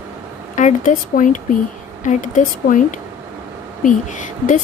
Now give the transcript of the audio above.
At this point P, at this point P, this